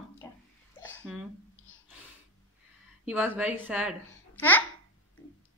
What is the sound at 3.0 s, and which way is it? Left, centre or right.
A woman's voice, centre.